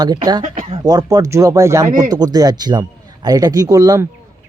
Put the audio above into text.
আগেরটা পরপর জোড়া পায়ে জাম্প করতে করতে যাচ্ছিলাম। আর এটা কি করলাম?